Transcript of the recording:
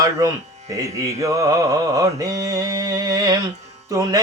பெரியோனே. துணை.